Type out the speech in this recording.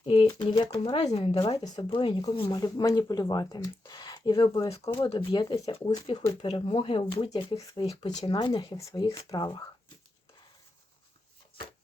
І ні в якому разі не давайте собою нікому маніпулювати. І ви обов'язково доб'єтеся успіху і перемоги у будь-яких своїх починаннях і в своїх справах.